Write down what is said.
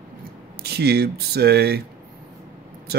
cubed, say.